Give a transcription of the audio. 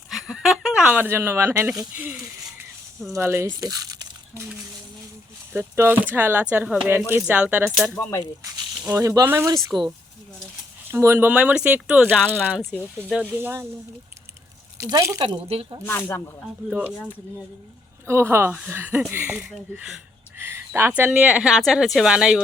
আমার জন্য বানায় নাই, ভালো হয়েছে। তো টক ঝাল আচার হবে আর কি, চালতার আচার। ও বোম্বাই মরিচ কো বোন? বোম্বাই মরিচ একটু জাল না আনছি, ওষুধ দেওয়া দিমা। যাইব কেন? তো ও হ, তা আচার নিয়ে আচার হচ্ছে বানাইবো।